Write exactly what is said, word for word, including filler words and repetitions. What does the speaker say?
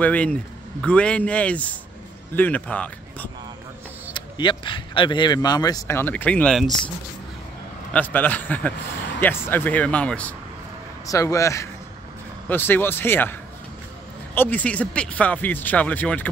We're in Guenez Luna Park. Marmaris. Yep, over here in Marmaris. Hang on, let me clean the lens. That's better. Yes, over here in Marmaris. So uh, we'll see what's here. Obviously, it's a bit far for you to travel if you want to come.